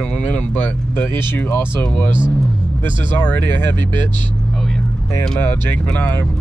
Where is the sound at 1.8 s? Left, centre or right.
Left.